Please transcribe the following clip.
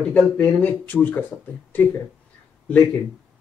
Vertical plane में choose कर सकते हैं, ठीक है। लेकिन